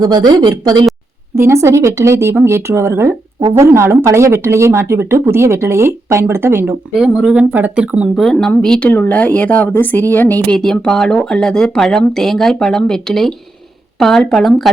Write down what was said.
வாங்குவது விற்பதில். தினசரி வெற்றிலை தீபம் ஏற்றுபவர்கள் ஒவ்வொரு நாளும் பழைய வெற்றிலையை மாற்றிவிட்டு புதிய வெற்றிலையை பயன்படுத்த வேண்டும். முருகன் படத்திற்கு முன்பு நம் வீட்டில் உள்ள ஏதாவது சிறிய நெய்வேத்தியம், பாலோ அல்லது பழம், தேங்காய் பழம், வெற்றிலை, பால், பழம்.